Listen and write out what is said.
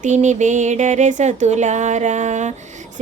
వేడరె సతులారా.